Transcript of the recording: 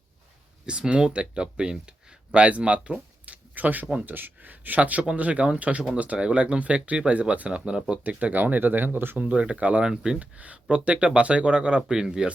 Smooth একটা print, price মাত্র 650। 750-এর gown 650 টাকা। এগুলো একদম ফ্যাক্টরি প্রাইসে পাচ্ছেন আপনারা প্রত্যেকটা গাউন। এটা দেখেন কত সুন্দর একটা colour and print, প্রত্যেকটা বাছাই করা করা প্রিন্ট ভিউয়ার্স।